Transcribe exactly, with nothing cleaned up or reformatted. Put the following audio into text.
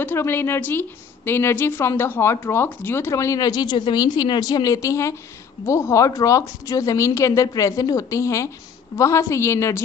Geothermal energy, the energy from the hot rocks. Geothermal energy, जो ज़मीन से energy हम लेते हैं, वो हॉट रॉक्स जो ज़मीन के अंदर प्रेजेंट होते हैं, वहाँ से ये एनर्जी।